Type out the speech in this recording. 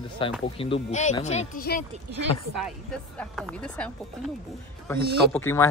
Sai um pouquinho do bucho, né, mãe? Gente, gente, gente. A comida sai um pouquinho do bucho. Pra gente ficar um pouquinho mais